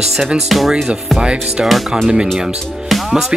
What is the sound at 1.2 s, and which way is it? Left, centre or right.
Music, centre.